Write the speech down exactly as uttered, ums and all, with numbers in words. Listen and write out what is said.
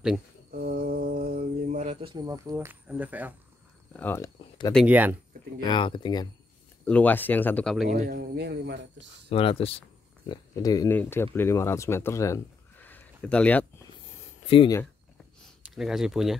Ling. Eh, lima ratus lima puluh M D P L. Oh, ketinggian. Ketinggian. Oh, ketinggian. Luas yang satu kapling ini. oh, Yang ini lima ratus. lima ratus. Nah, jadi ini dia beli lima ratus meter dan kita lihat view-nya. Ini gazebo-nya.